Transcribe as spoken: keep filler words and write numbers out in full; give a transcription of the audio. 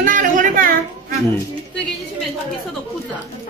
拿着我的包儿。嗯。再给你前面条黑色的裤子。